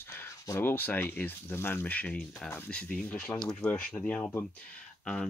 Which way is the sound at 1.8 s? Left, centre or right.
Left.